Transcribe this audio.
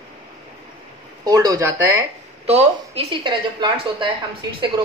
Old हो जाता है। तो इसी तरह जो प्लांट्स होता है हम सीड से ग्रो।